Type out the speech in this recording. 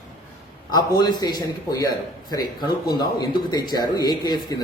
ఆ పోలీస్ స్టేషన్కి పోయారు. సరే కనుక్కుందాం, ఎందుకు తెచ్చారు, ఏ కేసు కింద.